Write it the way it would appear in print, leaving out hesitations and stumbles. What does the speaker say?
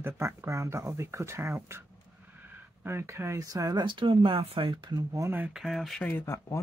The background, that'll be cut out. Okay, so let's do a mouth open one. Okay, I'll show you that one.